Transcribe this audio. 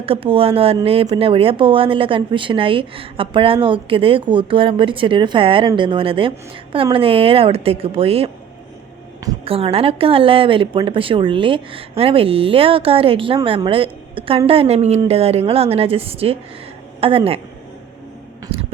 ഒക്കെ പോവാന്ന് പറഞ്ഞ് പിന്നെ എവിടെയാണ് പോവാന്നുള്ള കൺഫ്യൂഷനായി. അപ്പോഴാണ് നോക്കിയത് കൂത്തുപറമ്പ് ഒരു ചെറിയൊരു ഫെയർ ഉണ്ട് എന്ന് പറഞ്ഞത്. അപ്പോൾ നമ്മൾ നേരെ അവിടത്തേക്ക് പോയി. കാണാനൊക്കെ നല്ല വലിപ്പമുണ്ട്, പക്ഷെ ഉള്ളിൽ അങ്ങനെ വലിയ കാര്യമായിട്ടില്ല. നമ്മൾ കണ്ട തന്നെ മീനിന്റെ കാര്യങ്ങളും അങ്ങനെ ജസ്റ്റ് അതന്നെ.